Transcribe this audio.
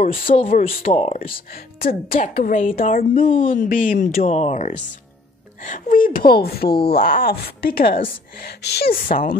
Silver stars to decorate our moonbeam jars. We both laugh because she sounds